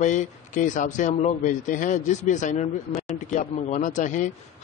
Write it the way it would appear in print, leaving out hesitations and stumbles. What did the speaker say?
के हिसाब से हम लोग भेजते हैं। जिस भी असाइनमेंट की आप मंगवाना चाहें।